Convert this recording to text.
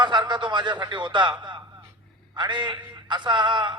सारखा तो माझ्यासाठी होता आणि असा हा.